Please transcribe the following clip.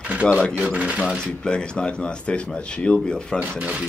A guy like Eben is 90, playing his 99th Test match, he'll be up front and he'll be